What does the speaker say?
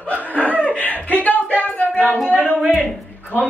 Okay, go down, go down. Now who's gonna win? Comment.